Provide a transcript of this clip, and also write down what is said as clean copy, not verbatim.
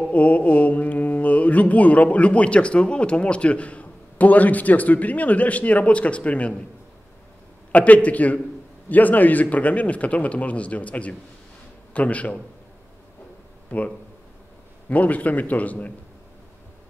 Любой текстовый вывод вы можете положить в текстовую переменную и дальше с ней работать как с переменной. Опять-таки, я знаю язык программирования, в котором это можно сделать один, кроме shell. Вот. Может быть, кто-нибудь тоже знает.